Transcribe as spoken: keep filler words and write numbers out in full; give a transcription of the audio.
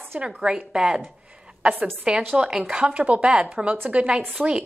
In a great bed. A substantial and comfortable bed promotes a good night's sleep.